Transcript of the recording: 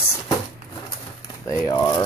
They are.